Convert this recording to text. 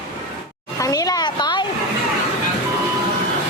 ทางนี้แหละ ไป